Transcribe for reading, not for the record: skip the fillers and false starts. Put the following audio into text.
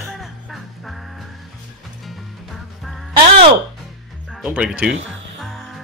Ow! Don't break a tooth.